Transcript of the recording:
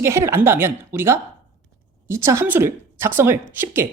해를 안다면 우리가 2차 함수를 작성을 쉽게.